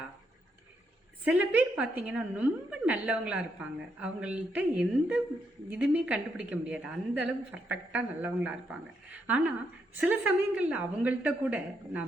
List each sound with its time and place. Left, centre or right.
1.2 s a woman's voice: centre